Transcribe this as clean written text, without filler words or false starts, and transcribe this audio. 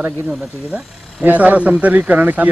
नहीं होना चाहिए था। ये सारा समतलीकरण किया।